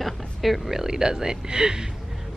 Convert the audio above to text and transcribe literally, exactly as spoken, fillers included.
It really doesn't.